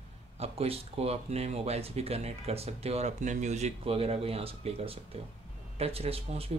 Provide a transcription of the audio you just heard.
आपको इसको अपने मोबाइल से भी कनेक्ट कर सकते हो और अपने म्यूजिक वगैरह को यहाँ से प्ले कर सकते हो। टच रिस्पॉन्स भी।